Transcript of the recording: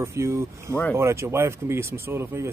You, right? Or that your wife can be some sort of maybe.